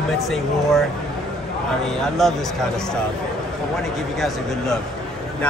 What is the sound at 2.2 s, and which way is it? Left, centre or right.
Speech, centre.